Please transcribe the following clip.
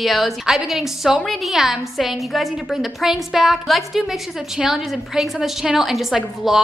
I've been getting so many DMs saying you guys need to bring the pranks back. I like to do mixtures of challenges and pranks on this channel and just like vlogs.